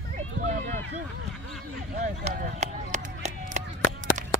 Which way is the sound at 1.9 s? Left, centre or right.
Right.